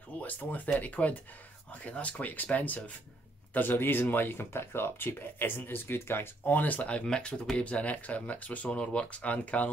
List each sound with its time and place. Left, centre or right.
0.2 s speech: left
3.5 s speech: left
6.4 s speech: left